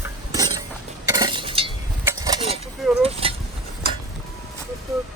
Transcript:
Evet, tutuyoruz. Tuttuk.